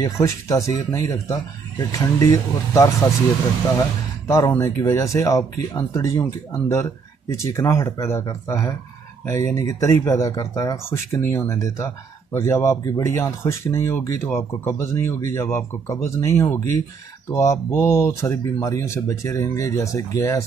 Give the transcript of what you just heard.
ये खुश्क तासीर नहीं रखता, ये ठंडी और तर खासियत रखता है। तर होने की वजह से आपकी अंतड़ियों के अंदर ये चिकनाहट पैदा करता है, यानी कि तरी पैदा करता है, खुश्क नहीं होने देता। और जब आपकी बड़ी आंत खुश्क नहीं होगी तो आपको कब्ज़ नहीं होगी। जब आपको कब्ज़ नहीं होगी तो आप बहुत सारी बीमारियों से बचे रहेंगे, जैसे गैस।